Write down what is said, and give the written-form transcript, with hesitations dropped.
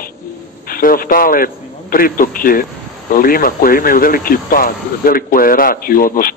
Sve ostale pritoke Lima koje imaju veliki pad, veliku aeraciju, odnosno